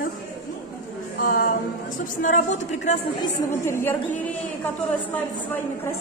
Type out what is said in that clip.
Собственно, работа прекрасно вписана в интерьер галереи, которая славится своими красивыми.